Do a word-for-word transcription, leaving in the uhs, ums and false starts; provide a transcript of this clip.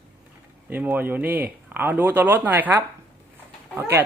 รีโมทอยู่นี่ เอาดูตัวรถหน่อยครับ เอาแกะ